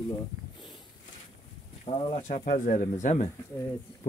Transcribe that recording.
Karala çapazerimiz değil mi? Evet.